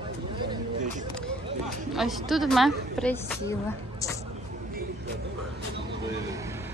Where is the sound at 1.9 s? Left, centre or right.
Centre.